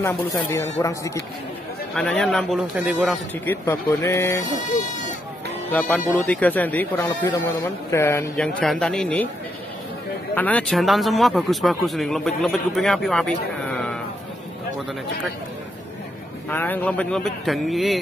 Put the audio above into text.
60 cm kurang sedikit. Anaknya 60 cm kurang sedikit, babone 83 cm kurang lebih teman-teman. Dan yang jantan ini anaknya jantan semua bagus-bagus nih, ngelempit-ngelempit kupingnya api-api. Nah, cekrek. Anaknya ngelempit-ngelempit dan ini.